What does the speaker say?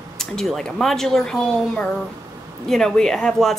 Do like a modular home, or, you know, we have lots